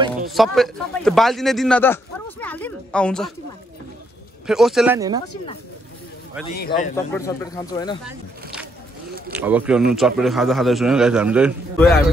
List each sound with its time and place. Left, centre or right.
0.3 s a man's voice: centre
4.5 s a man's voice: centre
6.6 s a man's voice: left
7.1 s speech: centre
9.3 s a man's voice: centre